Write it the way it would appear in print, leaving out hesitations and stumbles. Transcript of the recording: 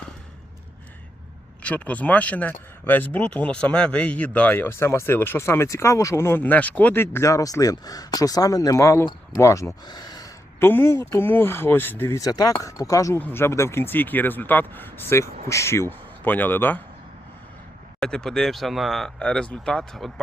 Чітко змащене, весь бруд воно саме виїдає. Ось це мастило. Що саме цікаво, що воно не шкодить для рослин, що саме немало важно. Тому ось дивіться так, покажу, вже буде в кінці який результат з цих кущів. Поняли, да? Давайте подивимося на результат. От.